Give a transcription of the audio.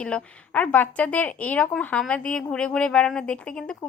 আর বাচ্চাদের এইরকম হামা দিয়ে ঘুরে ঘুরে বেড়ানো দেখতে কিন্তু খুব।